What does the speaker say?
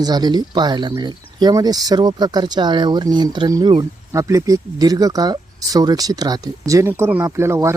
झालेली पाहायला मिळेल. यामध्ये सर्व प्रकारच्या आळ्यावर नियंत्रण मिळून आपले पीक दीर्घकाळ संरक्षित राहते, जेणेकरून आपल्याला.